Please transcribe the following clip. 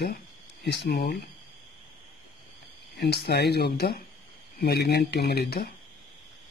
The small and size of the malignant tumor is the.